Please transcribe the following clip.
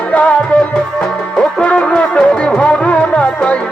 কাজল উকুড় যদি ভুরু না চাই।